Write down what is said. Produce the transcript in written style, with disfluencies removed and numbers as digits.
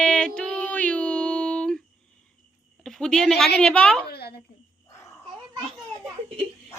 To you. ফু দিয়ে আগে নেবাও। দাদাকে।